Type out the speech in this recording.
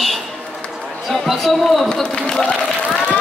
자, 박수 한번 부탁드립니다.